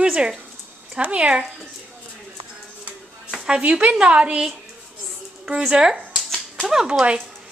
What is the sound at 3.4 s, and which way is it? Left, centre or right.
A woman's voice, centre.